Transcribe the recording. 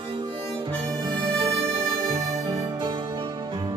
(no speech)